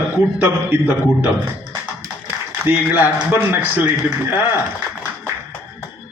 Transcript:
கூட்டம் இந்த கூட்டம். நீ எங்களை அர்பன் நக்சலைட்டுயா?